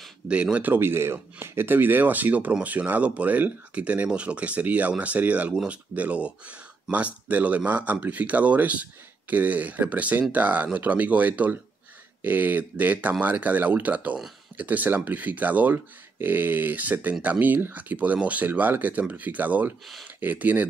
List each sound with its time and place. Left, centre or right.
0.3 s speech: centre
5.5 s speech: centre
5.9 s speech: centre